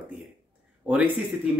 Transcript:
है। और इसी स्थिति।